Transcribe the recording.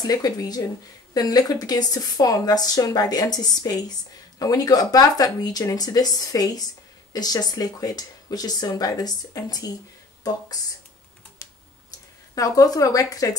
Liquid region, then liquid begins to form, that's shown by the empty space. And when you go above that region into this phase, it's just liquid, which is shown by this empty box. Now I'll go through a worked